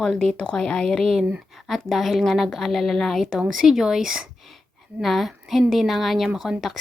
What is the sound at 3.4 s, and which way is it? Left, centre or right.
A woman's voice, centre.